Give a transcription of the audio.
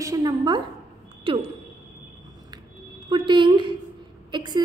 Question number 2. Putting x.